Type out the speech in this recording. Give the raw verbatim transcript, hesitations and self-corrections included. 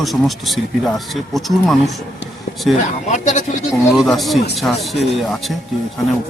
সমস্ত শিল্পীরা আসছে, প্রচুর মানুষ সে অনুরোধ আসছে, ইচ্ছা আসছে, আছে যে এখানে।